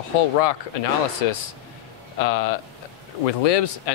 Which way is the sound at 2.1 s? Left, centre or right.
Left.